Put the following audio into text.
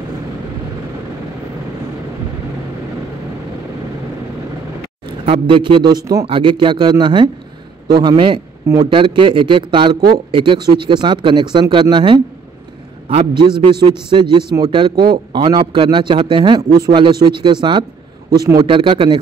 अब देखिए दोस्तों आगे क्या करना है, तो हमें मोटर के एक एक तार को एक एक स्विच के साथ कनेक्शन करना है। आप जिस भी स्विच से जिस मोटर को ऑन ऑफ करना चाहते हैं उस वाले स्विच के साथ उस मोटर का कनेक्शन।